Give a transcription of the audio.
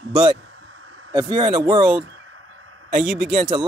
But if you're in the world and you begin to